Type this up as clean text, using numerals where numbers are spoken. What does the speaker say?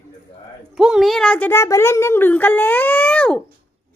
พรุ่งนี้เราจะได้ไปเล่นเด้งดึงกันแล้ว